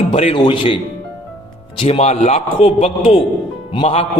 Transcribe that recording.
ભરેલો હોય છે, જેમાં લાખો ભક્તો મહાકુંભ.